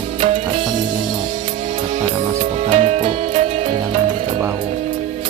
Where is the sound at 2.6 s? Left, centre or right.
Right.